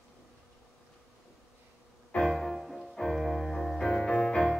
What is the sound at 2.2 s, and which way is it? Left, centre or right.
Music, centre.